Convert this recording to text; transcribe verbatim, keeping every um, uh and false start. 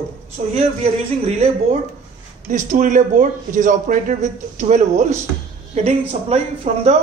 So here we are using relay board, this two relay board which is operated with twelve volts, getting supply from the